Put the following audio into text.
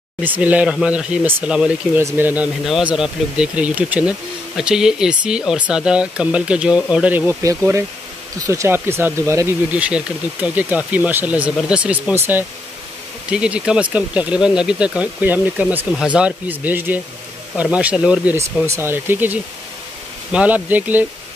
बिस्मिल्लाहिर्रहमानिर्रहीम। अस्सलाम वालेकुम। मेरा नाम है नवाज़ और आप लोग देख रहे हैं यूट्यूब चैनल। अच्छा, ये एसी और सादा कंबल के जो ऑर्डर है वो पैक हो रहे हैं, तो सोचा आपके साथ दोबारा भी वीडियो शेयर कर दूँ क्योंकि काफ़ी माशाल्लाह ज़बरदस्त रिस्पॉन्स है। ठीक है जी, कम अज़ कम तकरीबन अभी तक कोई हमने कम अज़ कम 1000 पीस भेज दिए और माशाल्लाह और भी रिस्पॉन्स आ रहे हैं। ठीक है जी, माल आप देख लें।